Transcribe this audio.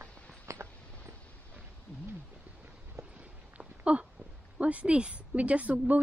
Oh, what's this? We just sugbo.